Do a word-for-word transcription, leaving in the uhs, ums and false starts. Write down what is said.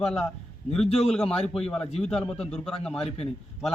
వాళ్ళ నిరుద్యోగులుగా మారిపోయి వాళ్ళ జీవితాలు మొత్తం దుర్భరంగా మారిపోయినాయి. వాళ్ళ.